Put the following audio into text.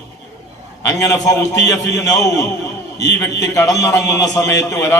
അങ്ങനെ ഫൗതിയ ഫിന്നൗം, ഈ വ്യക്തി കടന്നുറങ്ങുന്ന സമയത്ത് ഒരാൾ.